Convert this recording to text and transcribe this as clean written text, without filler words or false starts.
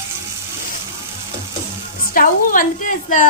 stove வந்துட்டு